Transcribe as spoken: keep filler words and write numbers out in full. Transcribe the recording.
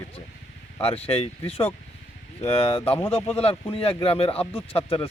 আর সেই কৃষক আহ, দামুড়হুদা উপজেলার কুনিয়া গ্রামের আব্দুল ছাত্তারের।